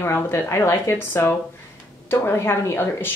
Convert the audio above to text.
Around with it. I like it, so don't really have any other issues.